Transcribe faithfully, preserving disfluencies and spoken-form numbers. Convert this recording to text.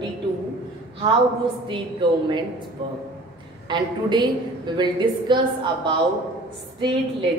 Two, how do state governments work? And today we will discuss about state.